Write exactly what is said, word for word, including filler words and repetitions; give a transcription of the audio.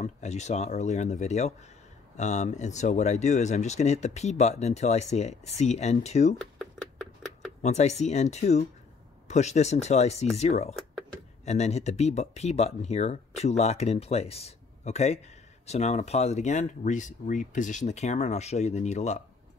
As you saw earlier in the video. Um, and so what I do is I'm just gonna hit the P button until I see, see N two. Once I see N two, push this until I see zero, and then hit the B, P button here to lock it in place. Okay, so now I'm gonna pause it again, re reposition the camera, and I'll show you the needle up.